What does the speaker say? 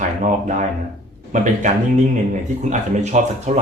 ายนอกได้นะ มันเป็นการนิ่งๆเนียนๆที่คุณอาจจะไม่ชอบสักเท่าไหร่